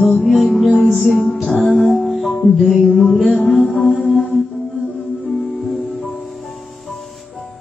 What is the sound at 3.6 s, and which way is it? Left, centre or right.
Music, left.